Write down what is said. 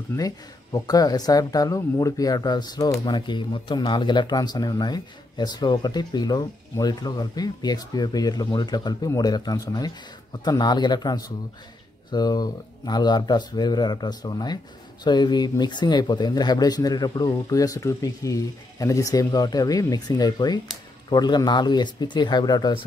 ఉంది. ఒక్క yes ఆర్బిటాలు 3 P ఆర్బిటాల్స్లో మనకి మొత్తం 4 ఎలక్ట్రాన్స్ అనేవి ఉన్నాయి. ఎస్లో ఒకటి, పిలో మూడిట్లో కలిపి, పిఎక్స్ పివై పిజెడ్లో మూడిట్లో కలిపి 3 ఎలక్ట్రాన్స్ ఉన్నాయి. మొత్తం 4 ఎలక్ట్రాన్స్. సో 4 ఆర్బిటాల్స్ వేరు వేరు ఆర్బిటాల్స్లో ఉన్నాయి. సో ఇవి మిక్సింగ్ అయిపోతాయి, ఎందుకంటే హైబ్రిడేషన్ జరిగేటప్పుడు 2s 2pకి energy same కాబట్టి అవి మిక్సింగ్ అయిపోయి టోటల్గా 4 sp3 hybrid orbitals.